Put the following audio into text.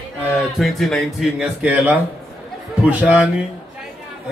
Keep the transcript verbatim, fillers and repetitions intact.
Uh, twenty nineteen ngesigela Phushani.